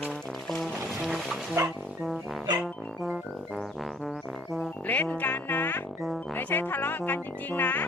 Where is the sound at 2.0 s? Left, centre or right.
Centre.